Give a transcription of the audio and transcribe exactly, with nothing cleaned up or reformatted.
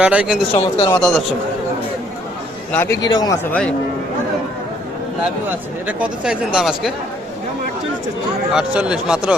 এটাই কিন্তু চমৎকার মাথা দর্শক। নাভি কিরকম আছে ভাই? নাভিও আছে। এটা কত চাইছেন দাম আজকে? আটচল্লিশ মাত্র।